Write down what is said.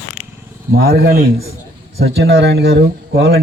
మార్గాని సత్యనారాయణ గారు, కోల.